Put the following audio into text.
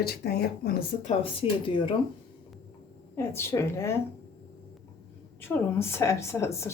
Gerçekten yapmanızı tavsiye ediyorum. Evet, şöyle çorbamız servise hazır.